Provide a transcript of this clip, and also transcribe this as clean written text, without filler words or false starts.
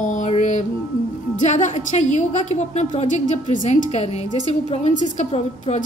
और ज़्यादा अच्छा ये होगा कि वो अपना प्रोजेक्ट जब प्रेजेंट कर रहे हैं, जैसे वो प्रोविंसेस का प्रोजेक्ट।